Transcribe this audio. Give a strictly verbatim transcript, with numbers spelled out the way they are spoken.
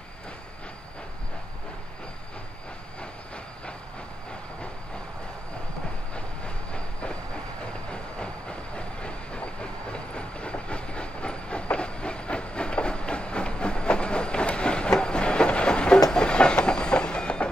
(no speech)